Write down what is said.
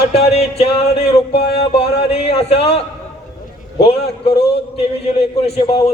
8 आणि 4 आणि रुपया 12 आणि असा गोळा करून 23 जुलै 1952.